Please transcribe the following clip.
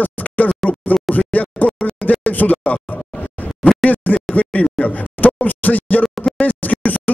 скажу, тому що я кожен день в судах, в різних рівнях, в тому числі Європейський суд.